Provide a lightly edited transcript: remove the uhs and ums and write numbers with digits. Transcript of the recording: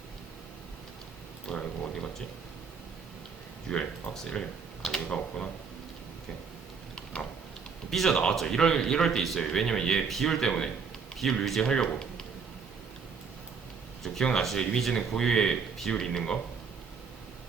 뭐야, 이거 어디 갔지? UL 박스 1. 아, 얘가 없구나. 이렇게 삐져 나왔죠. 이럴 때 있어요. 왜냐면 얘 비율 때문에, 비율 유지하려고. 저 기억나시죠? 이미지는 고유의 비율 있는 거.